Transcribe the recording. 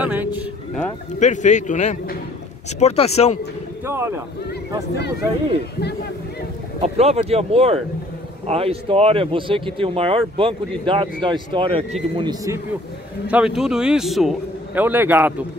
Exatamente. Né? Perfeito, né? Exportação. Então, olha, nós temos aí a prova de amor, a história, você que tem o maior banco de dados da história aqui do município, sabe, tudo isso é o legado.